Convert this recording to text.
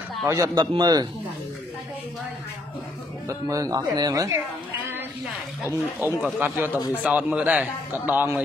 បើយកដុតមើល ដុតមើលអស់គ្នាមើល។ អ៊ំក៏គាត់យកទៅពិសោធន៍មើលដែរ គាត់ដង។